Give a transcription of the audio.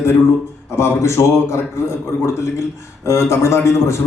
തരുള്ളൂ. അപ്പോൾ അവർക്ക് ഷോ കറക്റ്റ് കൊടുത്തില്ലെങ്കിൽ തമിഴ്നാട്ടിൽ നിന്ന് പ്രഷർ.